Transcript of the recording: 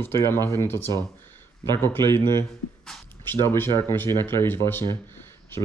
Tej Yamahy, no to co? Brak okleiny. Przydałby się jakąś jej nakleić właśnie, żeby